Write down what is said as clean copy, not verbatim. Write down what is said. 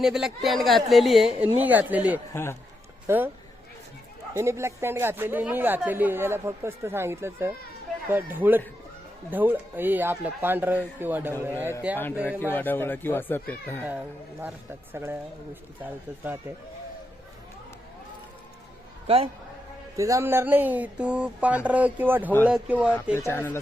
Black pant घातलेली आहे आणि मी घातलेली आहे. हं? याने ब्लॅक पॅन्ट घातलेली, मी घातलेली आहे. याला फक्त सांगितलं तर का ढवळ ढवळ हे आपलं पांढरं किंवा ढवळं आहे ते आपलं पांढरं किंवा ढवळं किंवा सफेद हा. हा, महाराष्ट्रात सगळ्या गोष्टी चालतच राहते. काय ते जमणार नाही. तू पांढरं किंवा ढवळं किंवा ते काय? चॅनलला.